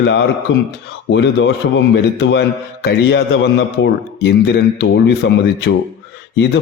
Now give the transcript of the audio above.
ആർക്കും ഒരു ദോഷവും വരുത്തുവാൻ കഴിയാതെ വന്നപ്പോൾ ഇന്ദ്രൻ തോൽവി സമ്മതിച്ചു. ഇത്.